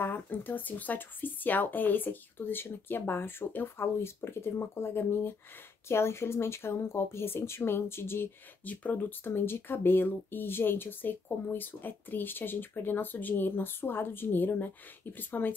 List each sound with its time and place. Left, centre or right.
0.0 s speech: left